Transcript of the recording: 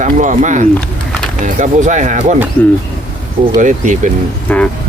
ามล้อมา กับผู้ชายห้าคน ปู่ก็เลยตีเป็น ห้า